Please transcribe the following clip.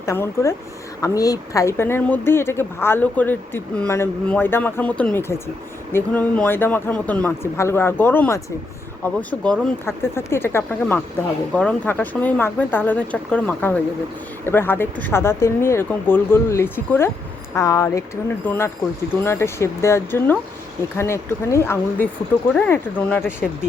তেমন করে আমি এই ফ্রাই প্যানের মধ্যেই এটাকে ভালো করে মানে ময়দা মাখার মতন মেখেছি। দেখুন আমি ময়দা মাখার মতন মাখছি ভালো করে, আর গরম আছে অবশ্য, গরম থাকতে থাকতে এটাকে আপনাকে মাখতে হবে। গরম থাকার সময় মাখবেন, তাহলে চট করে মাখা হয়ে যাবে। এবার হাতে একটু সাদা তেল নিয়ে এরকম গোল গোল লেচি করে আর একটুখানি ডোনাট করেছি। ডোনাটের শেপ দেওয়ার জন্য এখানে একটুখানি আঙুল দিয়ে ফুটো করে একটা ডোনাটের শেপ দিয়ে।